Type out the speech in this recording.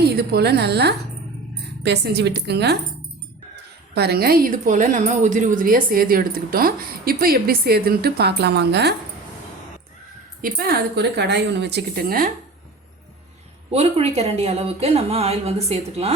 இது போல் நல்லா பிசைஞ்சு விட்டுக்குங்க. பாருங்கள், இது போல் நம்ம உதிரி உதிரியாக சேது எடுத்துக்கிட்டோம். இப்போ எப்படி சேதுன்ட்டு பார்க்கலாம் வாங்க. இப்போ அதுக்கு ஒரு கடாய் ஒன்று வச்சுக்கிட்டுங்க. ஒரு குழிக்கரண்டி அளவுக்கு நம்ம ஆயில் வந்து சேர்த்துக்கலாம்.